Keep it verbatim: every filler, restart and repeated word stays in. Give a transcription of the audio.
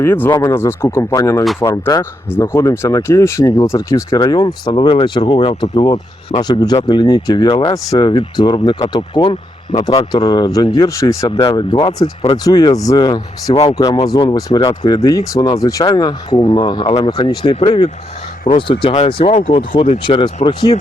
Привіт, з вами на зв'язку компанія Navifarm Tech. Знаходимося на Київщині, Білоцерківський район. Встановили черговий автопілот нашої бюджетної лінійки V L S від виробника Topcon на трактор John Deere шістдесят дев'ять двадцять. Працює з сівалкою Amazone восьмирядкою E D X. Вона звичайна, кумна, але механічний привід. Просто тягає сівалку, от ходить через прохід.